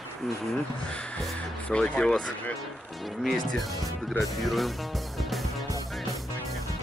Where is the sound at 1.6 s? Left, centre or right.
Left.